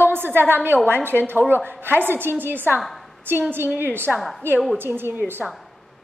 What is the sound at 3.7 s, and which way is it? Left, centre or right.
A woman's voice, right.